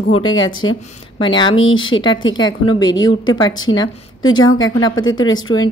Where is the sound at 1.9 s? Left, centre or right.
Left.